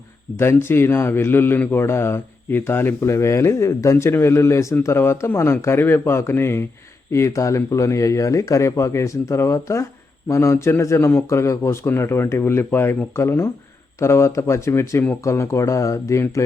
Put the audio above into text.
దంచిన వెల్లుల్లిని కూడా ఈ తాలింపులో వేయాలి. దంచిన వెల్లుల్లి వేసిన తర్వాత మనం కరివేపాకుని ఈ తాలింపులోని వేయాలి. కరివేపాకు వేసిన తర్వాత మనం చిన్న చిన్న ముక్కలుగా కోసుకున్నటువంటి ఉల్లిపాయ ముక్కలను, తర్వాత పచ్చిమిర్చి ముక్కలను కూడా దీంట్లో.